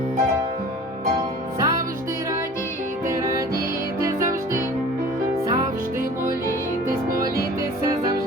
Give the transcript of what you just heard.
Завжди радійте, радійте завжди, завжди молітесь, молітеся завжди.